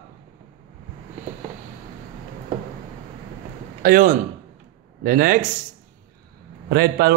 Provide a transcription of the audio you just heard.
Ayun. The next, red.